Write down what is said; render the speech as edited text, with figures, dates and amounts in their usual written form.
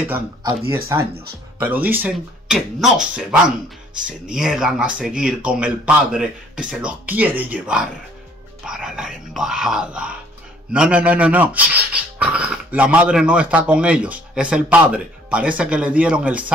Llegan a 10 años, pero dicen que no se van. Se niegan a seguir con el padre que se los quiere llevar para la embajada. No, no, no, no, no. La madre no está con ellos, es el padre. Parece que le dieron el